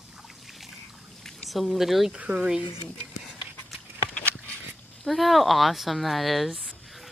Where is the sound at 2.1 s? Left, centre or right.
Right.